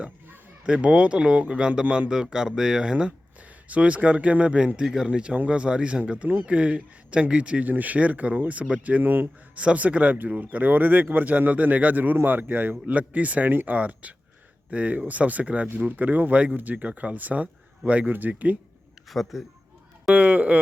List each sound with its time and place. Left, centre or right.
0.6 s a man's voice: right
3.7 s a man's voice: right
7.6 s speech: right
9.6 s a man's voice: right
19.1 s a man's voice: centre
20.1 s a man's voice: right